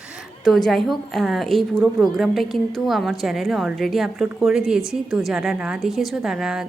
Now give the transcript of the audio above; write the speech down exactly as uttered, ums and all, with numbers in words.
তো যাই হোক, এই পুরো প্রোগ্রামটা কিন্তু আমার চ্যানেলে অলরেডি আপলোড করে দিয়েছি, তো যারা না দেখেছো তারা।